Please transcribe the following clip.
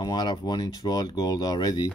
I'm out of 1-inch rolled gold already.